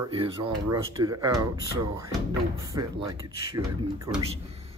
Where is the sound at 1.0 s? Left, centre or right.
Centre.